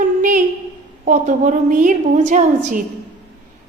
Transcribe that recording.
নেই, অত বড় মেয়ের বোঝা উচিত।